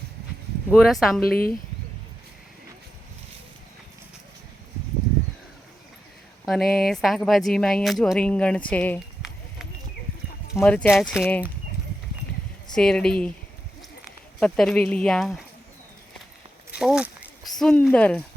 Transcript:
ગોરસ આંબલી. અને શાકભાજીમાં અહીંયા જો રીંગણ છે, મરચાં છે, શેરડી, પત્તરવેલિયા, બહુ સુંદર.